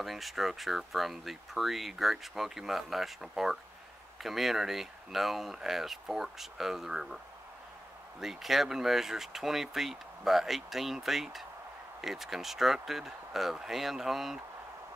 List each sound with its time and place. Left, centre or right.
0.0 s speech: centre
8.2 s speech: centre